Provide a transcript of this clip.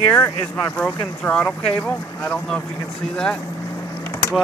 Here is my broken throttle cable. I don't know if you can see that.